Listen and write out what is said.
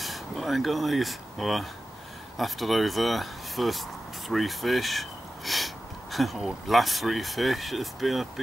Right guys, well, after those first three fish, or last three fish, it's been